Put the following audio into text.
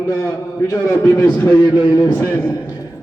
Yüce Rabbimiz hayırlı eylesin.